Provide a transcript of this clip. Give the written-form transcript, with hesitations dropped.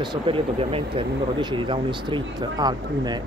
Stesso periodo ovviamente il numero 10 di Downing Street ha alcune